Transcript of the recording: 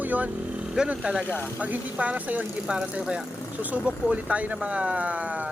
Yun, ganun talaga. Pag hindi para sa'yo, hindi para sa'yo. Kaya susubok po ulit tayo ng mga